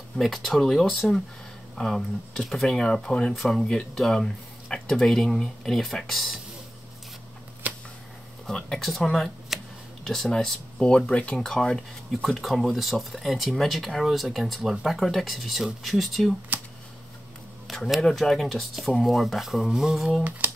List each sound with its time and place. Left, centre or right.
0.2 s speech: centre
7.6 s a sound: right
8.5 s speech: centre
9.5 s a sound: centre
10.0 s speech: centre
17.6 s speech: centre
20.2 s speech: right